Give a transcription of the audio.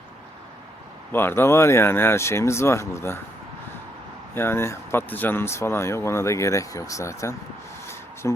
Var da var yani, her şeyimiz var burada. Yani patlıcanımız falan yok, ona da gerek yok zaten. Şimdi